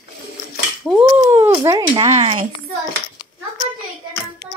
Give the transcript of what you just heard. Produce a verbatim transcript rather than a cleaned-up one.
Ooh, very nice.